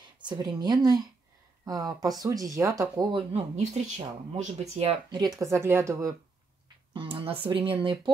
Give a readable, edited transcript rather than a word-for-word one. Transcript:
В современной посуде я такого, ну, не встречала. Может быть, я редко заглядываю на современные